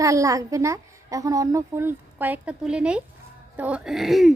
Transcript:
আর লাগবে না, এখন অন্য ফুল কয়েকটা তুলে নেই। তো।